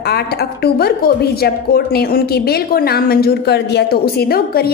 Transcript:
8 अक्टूबर को भी जब कोर्ट ने उनकी बेल को नामंजूर कर दिया तो उसी दो।